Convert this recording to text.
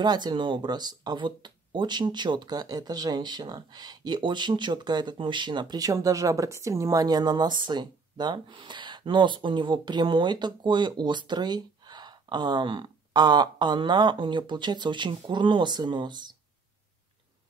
Собирательный образ, а вот очень четко эта женщина и очень четко этот мужчина. Причем даже обратите внимание на носы, да? Нос у него прямой такой, острый, а она, у нее получается очень курносый нос.